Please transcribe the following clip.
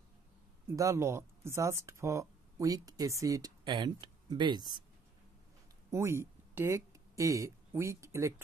The law just for weak acid and base. We take a weak electrolyte.